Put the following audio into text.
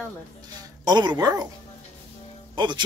All over the world. Oh, the